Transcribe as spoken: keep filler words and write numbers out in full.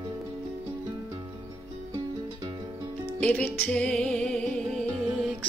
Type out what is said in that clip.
If it takes